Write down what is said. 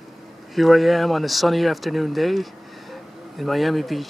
Here I am on a sunny afternoon day in Miami Beach.